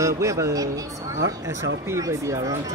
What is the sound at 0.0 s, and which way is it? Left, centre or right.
Speech, right.